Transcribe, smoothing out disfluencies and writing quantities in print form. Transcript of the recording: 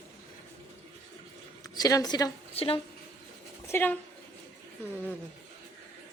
Sit down, sit down, sit down, sit down.